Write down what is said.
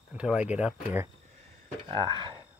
Until I get up here.